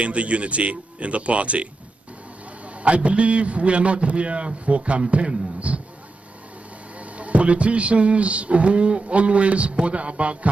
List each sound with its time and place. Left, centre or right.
0.0 s speech: right
2.8 s speech: right
7.2 s speech: right